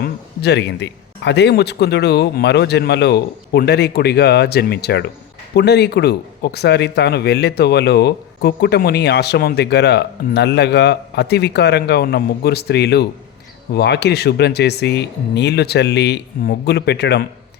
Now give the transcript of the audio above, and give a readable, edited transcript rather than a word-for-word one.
జరిగింది. అదే ముచుకుందుడు మరో జన్మలో పుండరీకుడిగా జన్మించాడు. పుండరీకుడు ఒకసారి తాను వెళ్ళే తోవలో కుక్కుటముని ఆశ్రమం దగ్గర నల్లగా అతి వికారంగా ఉన్న ముగ్గురు స్త్రీలు వాకిలి శుభ్రం చేసి నీళ్లు చల్లి ముగ్గులు పెట్టడం.